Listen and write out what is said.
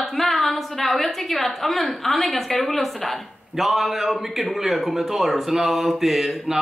Med han och sådär, och jag tycker ju att ja, men han är ganska rolig och sådär. Ja, han har mycket roliga kommentarer och sen har han alltid, när